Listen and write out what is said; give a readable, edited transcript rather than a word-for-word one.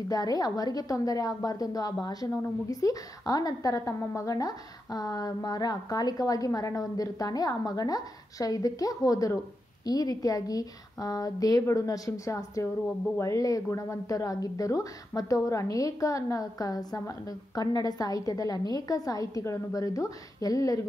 ಇದ್ದಾರೆ, ಅವರಿಗೆ ತೊಂದರೆ ಆಗಬಾರ್ದೆಂದು ಆ ಭಾಷಣವನ್ನು ಮುಗಿಸಿ ಆ ನಂತರ ತಮ್ಮ ಮಗನ ಅಕಾಲಿಕವಾಗಿ ಮರಣ ಹೊಂದಿರುತ್ತಾನೆ, ಆ ಮಗನ ಇದಕ್ಕೆ ಹೋದರು. ಈ ರೀತಿಯಾಗಿ ದೇಬಡು ನರಸಿಂಹಶಾಸ್ತ್ರಿಯವರು ಒಬ್ಬ ಒಳ್ಳೆಯ ಗುಣವಂತರಾಗಿದ್ದರು ಮತ್ತು ಅವರು ಅನೇಕ ಕನ್ನಡ ಸಾಹಿತ್ಯದಲ್ಲಿ ಅನೇಕ ಸಾಹಿತಿಗಳನ್ನು ಬರೆದು ಎಲ್ಲರಿಗೂ.